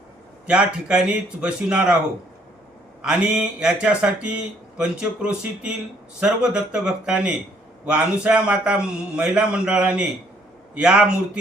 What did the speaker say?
त्या ठिकाणीच बसविणार आहोत. आणि याच्यासाठी पंचक्रोशीतील सर्व दत्तभक्ताने व अनुसया माता महिला मंडळाने या मूर्ती.